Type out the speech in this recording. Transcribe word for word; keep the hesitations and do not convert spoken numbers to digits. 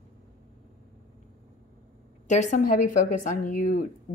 There's some heavy focus on you